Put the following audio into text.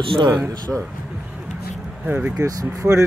Yes, sir. Yes, sir. Had to get some footage.